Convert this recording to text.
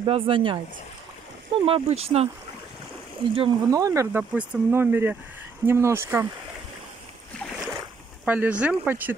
Занять. Ну, мы обычно идем в номер, допустим, в номере немножко полежим, почитаем.